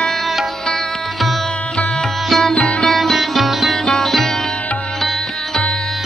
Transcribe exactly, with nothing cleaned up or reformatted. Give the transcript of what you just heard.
(no speech)